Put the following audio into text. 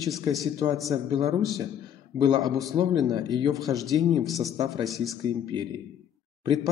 Ситуация в Беларуси была обусловлена ее вхождением в состав Российской империи.